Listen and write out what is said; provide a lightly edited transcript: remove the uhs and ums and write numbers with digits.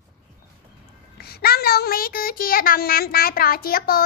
ដំឡូងមីគឺជាដំណាំដែលប្រជាពល